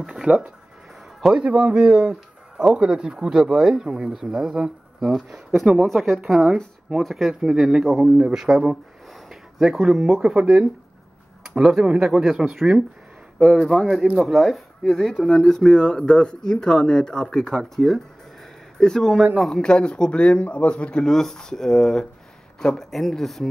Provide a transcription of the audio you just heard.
Geklappt. Heute waren wir auch relativ gut dabei. Ich mache hier ein bisschen leiser. So. Ist nur Monstercat, keine Angst. Monstercat findet den Link auch unten in der Beschreibung. Sehr coole Mucke von denen. Und läuft immer im Hintergrund jetzt beim Stream. Wir waren gerade eben noch live, wie ihr seht. Und dann ist mir das Internet abgekackt hier. Ist im Moment noch ein kleines Problem, aber es wird gelöst. Ich glaube, Ende des